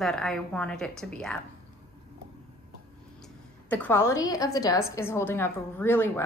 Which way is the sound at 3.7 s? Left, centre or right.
Centre.